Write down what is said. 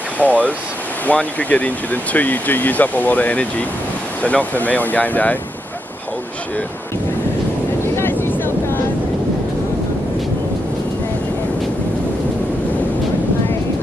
Because one, you could get injured, and two, you do use up a lot of energy. So not for me on game day. Holy shit. You guys yourself, guys.